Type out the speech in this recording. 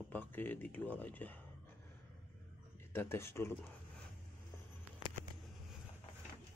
Pakai dijual aja. Kita tes dulu.